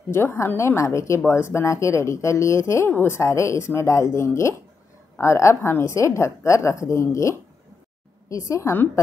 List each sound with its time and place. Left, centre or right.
0.1 s a woman's voice: left